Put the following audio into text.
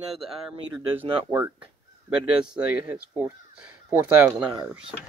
No, the hour meter does not work, but it does say it has 4,000 hours.